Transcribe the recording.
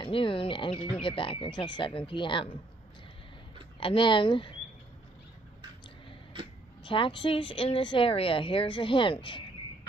Noon and didn't get back until 7 p.m. And then taxis in this area, here's a hint.